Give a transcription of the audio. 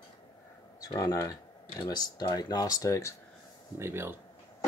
Let's run a MSDiagnostics. Maybe I'll